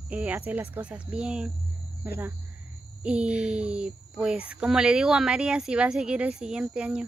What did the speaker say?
Hacer las cosas bien, ¿verdad? Y pues como le digo a María, si va a seguir el siguiente año.